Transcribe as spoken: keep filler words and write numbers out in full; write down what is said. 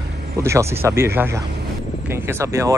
Vou deixar vocês saber já já. Quem quer saber a hora.